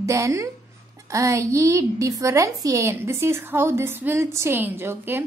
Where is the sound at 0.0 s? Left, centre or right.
Right.